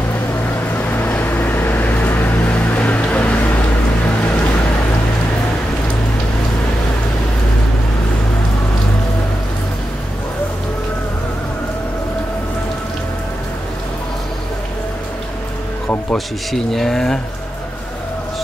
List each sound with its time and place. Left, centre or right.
0.7 s vehicle: left
16.1 s speech: centre